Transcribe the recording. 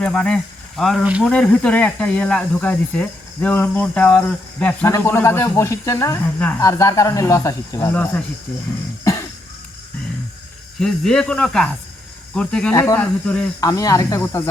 মানে ওর মনের ভিতরে একটা ইয়ে ঢুকাই দিছে যে ওর মনটা ওর ব্যবসা মানে কোনো কাজে বসিচ্ছে না, না। আর যার কারণে লস আসছে। লস আসছে। সে যে কোনো কাজ করতে গেলে তার ভিতরে। আমি আরেকটা কথা।